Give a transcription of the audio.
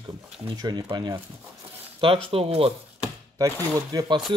Ничего не понятно. Так что вот, такие вот две посылки.